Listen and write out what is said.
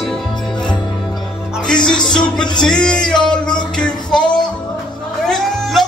Is it Super T you're looking for?